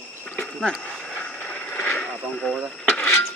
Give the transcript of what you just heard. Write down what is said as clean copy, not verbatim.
Nah. Abang ko da.